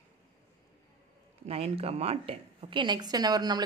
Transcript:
9, 10. Okay, next என்ன வரும் நம்மளுக்கு?